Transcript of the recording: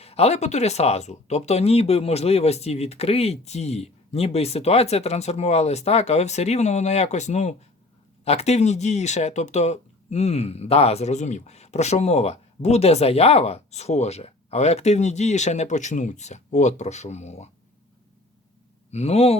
Але по Турісазу, тобто ніби можливості відкриті, ніби і ситуація трансформувалась так, але все рівно воно якось, ну, активні дії ще, тобто, да, зрозумів. Про що мова? Буде заява, схоже, але активні дії ще не почнуться. От про що мова. Ну,